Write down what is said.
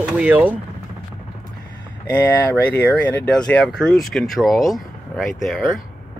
Wheel, and right here, and it does have cruise control right there.